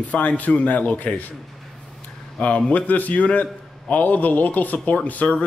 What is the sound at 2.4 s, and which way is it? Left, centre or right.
A man's voice, left.